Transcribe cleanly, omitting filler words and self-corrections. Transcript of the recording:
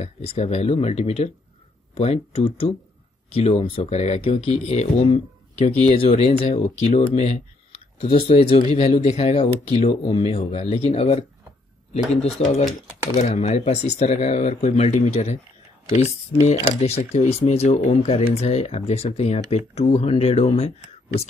इसका value multimeter 0.22 kilo ohm show करेगा, क्योंकि ये जो रेंज है वो किलो में है। तो दोस्तों ये जो भी वैल्यू दिखाएगा वो किलो ओम में होगा। लेकिन दोस्तों अगर हमारे पास इस तरह का अगर कोई मल्टीमीटर है तो इसमें आप देख सकते हो, इसमें जो ओम का रेंज है आप देख सकते हो यहाँ पे 200 ओम है। उसके